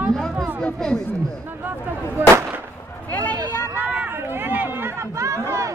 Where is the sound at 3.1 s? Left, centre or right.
Left.